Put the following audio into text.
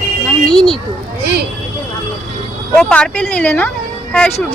নিইনি তো। ও পার্পেল নিলে না? হ্যাঁ, সূর্য।